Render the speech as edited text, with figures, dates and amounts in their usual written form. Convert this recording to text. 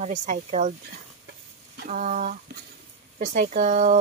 Recycled.